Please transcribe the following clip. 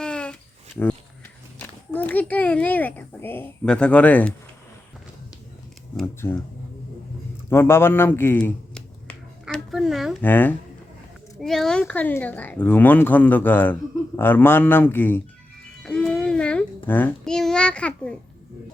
বুকে তো এনেই ব্যথা করে। ব্যথা করে? আচ্ছা, তোমার বাবার নাম কি? আপুর নাম? হ্যাঁ। রমন খন্দকার। রুমন খন্দকার। আর মার নাম কি? আমার নাম হ্যাঁ। রিমা খাতুন।